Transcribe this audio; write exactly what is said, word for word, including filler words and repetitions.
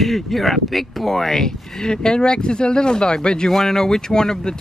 You're a big boy. And Rex is a little dog. But you want to know which one of the